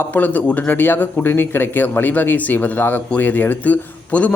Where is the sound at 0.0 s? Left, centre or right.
Left.